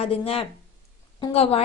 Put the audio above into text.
உங்க.